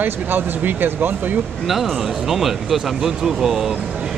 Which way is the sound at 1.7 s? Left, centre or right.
Centre.